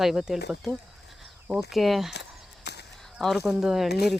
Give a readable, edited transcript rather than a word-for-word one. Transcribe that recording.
57 ಬಂತು. ಓಕೆ, ಅವ್ರಿಗೊಂದು ಎಳ್ನೀರು.